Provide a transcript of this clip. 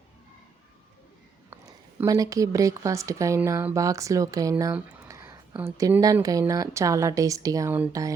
మనకి బ్రేక్ఫాస్ట్కైనా, బాక్స్లోకైనా, తినడానికైనా చాలా టేస్టీగా ఉంటాయి.